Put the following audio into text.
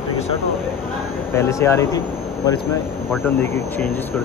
Shirt पहले से आ रही थी, पर इसमें बटन देखिए चेंजेस कर।